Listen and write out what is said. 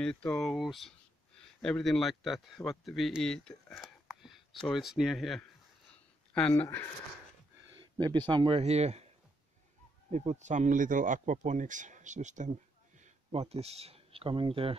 Tomatoes, everything like that, what we eat. So it's near here. And maybe somewhere here we put some little aquaponics system, what is coming there.